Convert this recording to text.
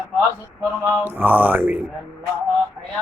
হেফাজত ফরমাও। আমিন। আল্লাহ।